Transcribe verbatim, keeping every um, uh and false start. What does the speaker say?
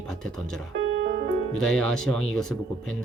밭에 던져라. 유다의 아하시야 왕이 이것을 보고 벤.